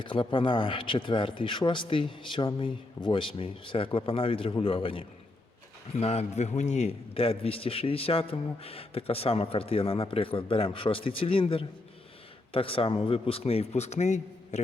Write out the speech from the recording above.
Клапана 4, 6, 7, 8. Все, клапана відрегульовані. На двигуні D260 така сама картина. Наприклад, беремо шостий циліндр. Так само випускний, впускний.